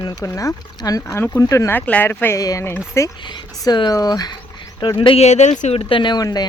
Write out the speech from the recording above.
అనుకుంటున్నా, clarify అయ్యానేసి. So రెండు గేదెలు శివుడితోనే ఉన్నాయి.